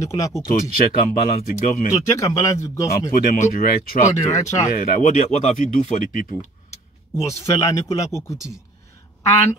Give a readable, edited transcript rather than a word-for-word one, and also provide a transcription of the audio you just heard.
Anikulapo Kuti. To check and balance the government. To check and balance the government. And put them on the right track. On the right track. Yeah, like what have you do for the people? Was Fela Anikulapo Kuti. And